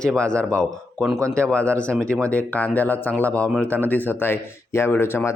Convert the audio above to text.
बाजारभाव कोणकोणत्या बाजार समितीमध्ये कांद्याला चांगला भाव मिळताना दिसत आहे, या व्हिडिओच्या माध्यमातून.